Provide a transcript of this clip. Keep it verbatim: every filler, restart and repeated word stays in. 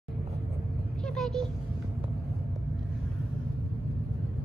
Hey, buddy.